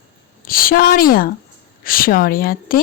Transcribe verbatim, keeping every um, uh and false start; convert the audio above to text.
সরিয়া, সরিয়াতে।